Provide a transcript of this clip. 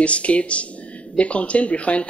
Biscuits, they contain refined.